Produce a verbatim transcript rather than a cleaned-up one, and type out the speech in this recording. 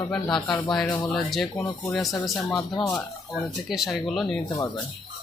পারবেন। ঢাকার বাইরে হলে যে কোনো কুরিয়ার সার্ভিসের মাধ্যমে আমাদের থেকে শাড়িগুলো নিয়ে নিতে পারবেন।